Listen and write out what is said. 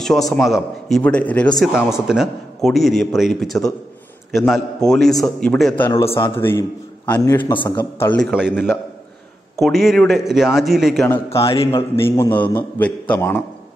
വിശ്വാസമാകാം ഇവിടെ രഹസ്യ താമസത്തിന് കോടിയേരിയെ പ്രേരിപ്പിച്ചത്. എന്നാൽ പോലീസ് ഇവിടെ എത്താനുള്ള സാധ്യതയും അന്വേഷണ സംഘം തള്ളിക്കളയുന്നില്ല. കോടിയേരിയുടെ രാജിയിലേക്കാണ് കാര്യങ്ങൾ നീങ്ങുന്നതെന്ന് വ്യക്തമാണ്.